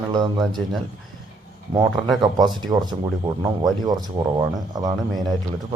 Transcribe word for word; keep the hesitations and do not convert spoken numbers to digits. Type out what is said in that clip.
എന്താണെന്ന് വെച്ച് കഴിഞ്ഞാൽ മോട്ടറിന്റെ കപ്പാസിറ്റി കുറച്ചും കൂടി കൂട്ടണം, വലി കുറച്ച് കുറവാണ്. അതാണ് മെയിനായിട്ടുള്ളൊരു.